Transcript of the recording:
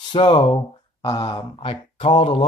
So I called a